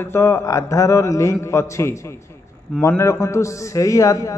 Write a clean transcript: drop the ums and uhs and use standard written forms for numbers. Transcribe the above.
ସହିତ ଆଧାର ଲିଙ୍କ ଅଛି, ମନେ ରଖନ୍ତୁ, ସେଇ।